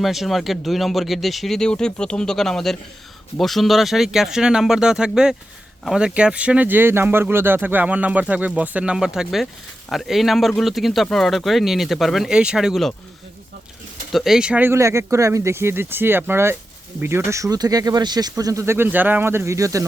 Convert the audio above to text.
Mansion market 2 নম্বর gate দিয়ে সিঁড়ি দিয়ে উঠেই প্রথম দোকান আমাদের বসুন্ধরা শাড়ি। ক্যাপশনে নাম্বার দেওয়া থাকবে, আমাদের ক্যাপশনে যে নাম্বারগুলো দেওয়া থাকবে, আমার নাম্বার থাকবে, বসের নাম্বার থাকবে, আর এই নাম্বারগুলোতে কিন্তু আপনারা অর্ডার করে নিয়ে নিতে পারবেন এই শাড়িগুলো। তো এই শাড়িগুলো এক এক করে আমি দেখিয়ে দিচ্ছি, আপনারা ভিডিওটা শুরু থেকে একেবারে শেষ পর্যন্ত দেখবেন। যারা আমাদের ভিডিওতে